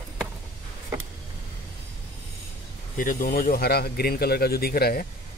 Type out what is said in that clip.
फिर ये दोनों जो हरा ग्रीन कलर का जो दिख रहा है।